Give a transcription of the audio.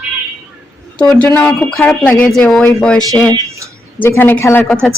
তো ওর জন্য আমার খুব খারাপ লাগে যে ও এই বয়সে যেখানে খেলার কথা।